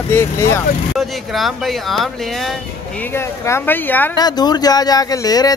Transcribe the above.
देख लिया। तो जी इकराम भाई आम ले आए, ठीक है। इकराम भाई यार ना दूर जा जा के ले रहे।